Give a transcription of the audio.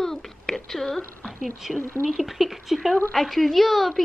Pikachu. You choose me, Pikachu. I choose you, Pikachu.